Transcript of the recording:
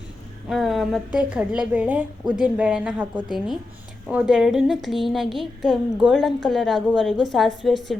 ಮತ್ತು ಕಡಲೆಬೇಳೆ, ಉದ್ದಿನಬೇಳೆನ ಹಾಕೋತೀನಿ. ಅದೆರಡನ್ನೂ ಕ್ಲೀನಾಗಿ ಗೋಲ್ಡನ್ ಕಲರ್ ಆಗೋವರೆಗೂ ಸಾಸಿವೆ.